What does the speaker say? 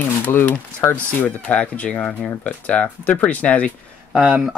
Blue. It's hard to see with the packaging on here, but they're pretty snazzy.